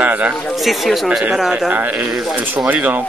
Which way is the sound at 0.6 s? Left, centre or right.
Centre.